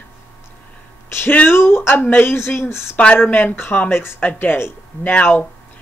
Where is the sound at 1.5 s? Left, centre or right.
Left.